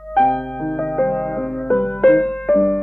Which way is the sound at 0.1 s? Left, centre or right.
Centre.